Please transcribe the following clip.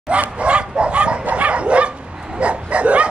(no speech)